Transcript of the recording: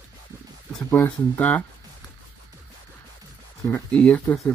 Se puede sentar. Y este se